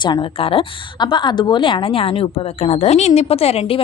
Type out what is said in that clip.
വെക്കാറ്. അപ്പോൾ അതുപോലെയാണ് ഞാനും ഇപ്പോൾ വെക്കണത്. ഇനി ഇന്നിപ്പോൾ തെരണ്ടി.